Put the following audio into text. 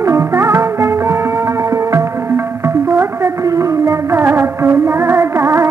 चांदणे बोचतील ग फुलं.